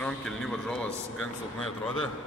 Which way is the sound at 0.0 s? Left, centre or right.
Centre.